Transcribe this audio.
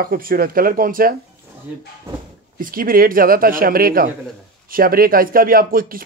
खूबसूरत कलर कौन सा है? इसकी भी रेट ज़्यादा था शमरे का, शबरे का। इसका भी आपको 21।